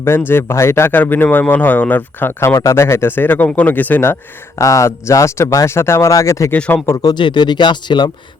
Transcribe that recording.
যে ভাই টাকার বিনিময়ে মনে হয় ওনার খামারটা দেখাইতেছে, এরকম কোনো কিছুই না। জাস্ট ভাইয়ের সাথে আমার আগে থেকে সম্পর্ক, যেহেতু এদিকে আসছিলাম।